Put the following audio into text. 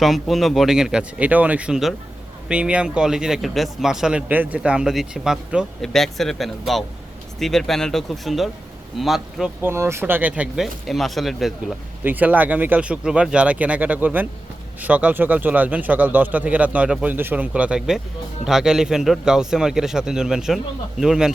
সম্পূর্ণ বোর্ডিংয়ের কাছে। এটাও অনেক সুন্দর প্রিমিয়াম কোয়ালিটির একটা ড্রেস, মাশালের ড্রেস, যেটা আমরা দিচ্ছি মাত্র এই ব্যাক সাইডের প্যানেল, বাও স্লিভের প্যানেলটাও খুব সুন্দর, মাত্র 1500 টাকায় থাকবে এই মাশালের ড্রেসগুলো। তো ইনশাল্লাহ আগামীকাল শুক্রবার যারা কেনাকাটা করবেন সকাল সকাল চলে আসবেন। সকাল 10টা থেকে রাত 9টা পর্যন্ত শোরুম খোলা থাকবে। ঢাকা এলিফেন্ট রোড, গাউসিয়া মার্কেটের সাথে নূর ম্যানশন, নূর।